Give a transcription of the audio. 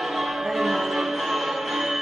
Amen.